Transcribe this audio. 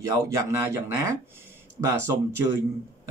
យ៉ាងណាយ៉ាងណា បាទ សូមអញ្ជើញ។